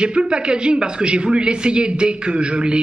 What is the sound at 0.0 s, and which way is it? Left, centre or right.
Speech, right.